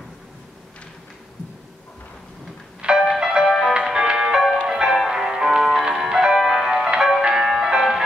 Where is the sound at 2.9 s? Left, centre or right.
Centre.